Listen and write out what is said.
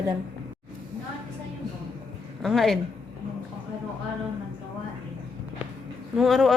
Madam. Ano sa'yo mo? Ang hain. Yung pang araw-araw ng gawain. Nung araw.